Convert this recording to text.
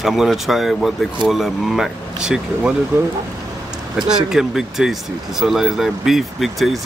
I'm gonna try what they call a McChicken. What do they call it? A chicken Big Tasty. So like it's like beef Big Tasty.